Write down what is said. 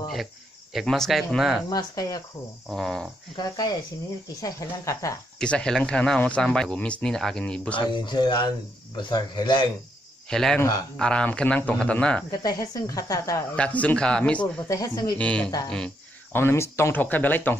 Ek mas kaya khuna? Ek mas kaya khu. Oh. Hwnkhe kaya sini kisa heleng kata. Kisa heleng thana omo chambai miss nini agini bwsak. Agini se ang bwsak heleng. Heleng aram khe nang tongkha ta na? Hwnkhe ta heseng kha ta ta. Ta chwng kha miss. Bukur bo ta heseng kha ta. Omo miss tongthok khe belai tong.